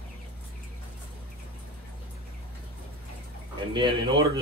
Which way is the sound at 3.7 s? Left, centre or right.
Centre.